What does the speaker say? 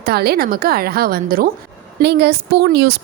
எடுத்தாலே நமக்கு அழகாக வந்துடும். நீங்கள் ஸ்பூன் யூஸ்